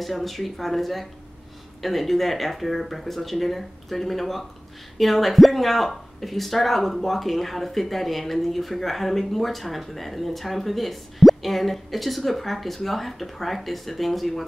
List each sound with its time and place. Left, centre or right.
0.0 s speech: centre